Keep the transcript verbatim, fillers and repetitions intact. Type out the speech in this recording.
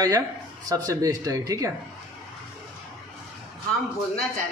है, सबसे बेस्ट है, ठीक है। हम बोलना चाह।